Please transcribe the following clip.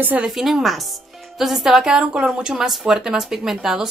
Se definen más. Entonces te va a quedar un color mucho más fuerte, más pigmentado.